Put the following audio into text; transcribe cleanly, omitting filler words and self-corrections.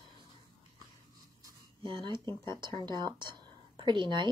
And I think that turned out pretty nice.